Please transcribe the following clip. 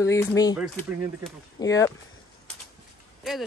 Believe me. Very slippery near the kettle. Yep.